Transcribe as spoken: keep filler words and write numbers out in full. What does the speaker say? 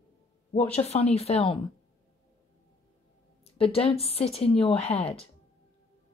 Watch a funny film. But don't sit in your head.